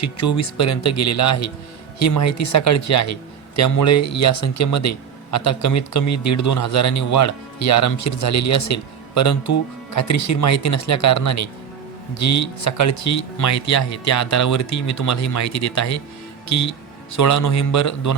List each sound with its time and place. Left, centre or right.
0.0 s speech: left
17.1 s speech: left